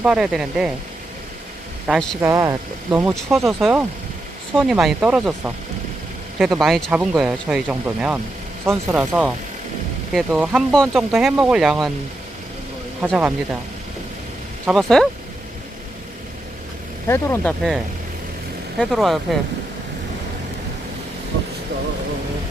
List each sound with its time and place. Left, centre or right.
0.0 s speech: centre
2.2 s speech: centre
6.6 s speech: centre
13.0 s speech: centre
14.7 s speech: centre
17.1 s speech: centre
18.8 s speech: centre
21.3 s vehicle: right